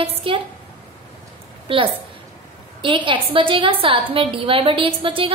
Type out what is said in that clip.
X square plus एक x बचेगा, साथ में dy by D x बचेगा।